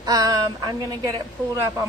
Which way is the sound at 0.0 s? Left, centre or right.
Centre.